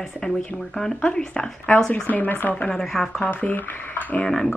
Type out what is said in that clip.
And we can work on other stuff. I also just made myself another half coffee and I'm